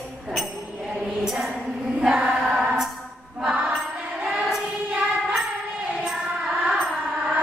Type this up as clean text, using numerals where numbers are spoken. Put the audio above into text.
ಕೈಯಲ್ಲಿ.